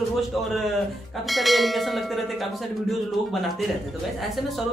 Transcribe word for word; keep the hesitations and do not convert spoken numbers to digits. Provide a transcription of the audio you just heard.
Roast और काफी सारे एलिगेशन लगते रहते हैं, काफी सारे वीडियोज लोग बनाते रहते हैं। तो गाइस ऐसे में सरोज।